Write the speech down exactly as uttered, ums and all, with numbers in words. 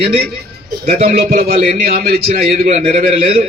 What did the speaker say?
గతం లోపల వాళ్ళు ఎన్ని హామీలు ఇచ్చినా ఏది కూడా నెరవేరలేదు.